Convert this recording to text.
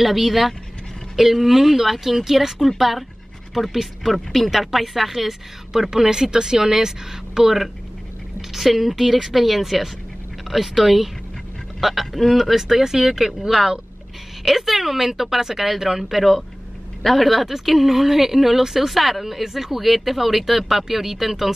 La vida, el mundo, a quien quieras culpar por pintar paisajes, por poner situaciones, por sentir experiencias. Estoy así de que, wow, este es el momento para sacar el dron, pero la verdad es que no lo sé usar. Es el juguete favorito de papi ahorita, entonces.